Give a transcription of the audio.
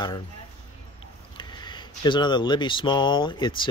Pattern. Here's another Libby Small. It's